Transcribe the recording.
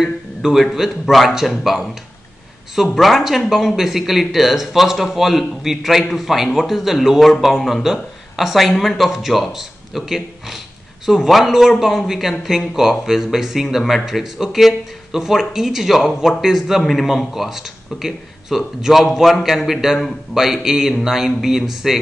Do it with branch and bound. So branch and bound basically tells, first of all, we try to find what is the lower bound on the assignment of jobs. Okay, so one lower bound we can think of is by seeing the matrix. Okay, so for each job, what is the minimum cost? Okay, so job 1 can be done by A in 9, B in 6,